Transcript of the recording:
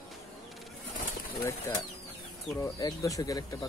তো একটা পুরো এক দশকের একটা।